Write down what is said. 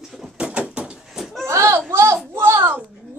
Whoa, whoa, whoa!